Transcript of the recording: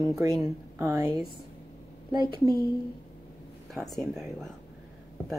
Green eyes, like me. Can't see him very well.